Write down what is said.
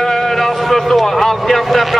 Rasmus då, alltjämt där.